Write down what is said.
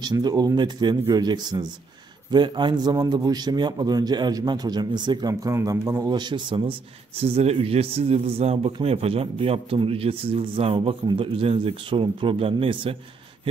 İçinde olumlu etkilerini göreceksiniz. Ve aynı zamanda bu işlemi yapmadan önce Ercüment Hocam Instagram kanalından bana ulaşırsanız sizlere ücretsiz yıldızname bakımı yapacağım. Bu yaptığımız ücretsiz yıldızname bakımında üzerinizdeki sorun, problem neyse.